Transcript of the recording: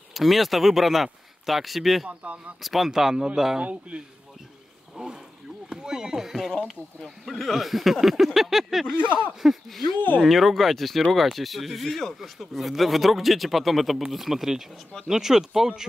Место выбрано так себе. Спонтанно. Спонтанно, да. Паук лезет в машину. Тарантул прям. Бля! Бля! Не ругайтесь, не ругайтесь. Ты видел, что Вдруг дети потом это будут смотреть. Ну что, это паучок.